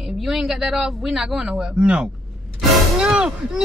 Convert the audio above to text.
If you ain't got that off, we not going nowhere. No. No.